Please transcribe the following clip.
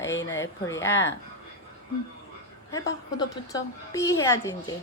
A는 apple이야. 해봐. 그거 붙여. B 해야지 이제.